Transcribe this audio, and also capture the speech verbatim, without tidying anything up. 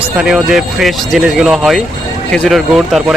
স্থানীয় যে ফ্রেশ জিনিসগুলো হয়, খেজুরের গুড়, তারপরে।